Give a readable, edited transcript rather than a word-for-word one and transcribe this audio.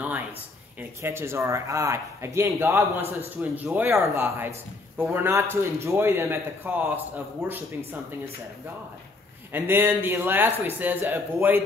Nice, and it catches our eye. Again, God wants us to enjoy our lives, but we're not to enjoy them at the cost of worshiping something instead of God. And then the last one, he says, avoid